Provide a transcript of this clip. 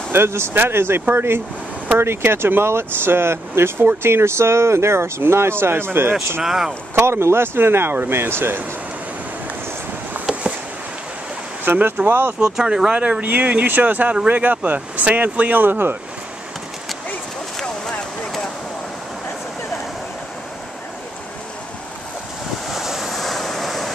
That is a pretty, pretty catch of mullets. There's 14 or so, and there are some nice sized fish. In less than an hour. Caught them in less than an hour, the man says. So, Mr. Wallace, we'll turn it right over to you, and you show us how to rig up a sand flea on a hook. He's going to show them how to rig up one. That's a good idea.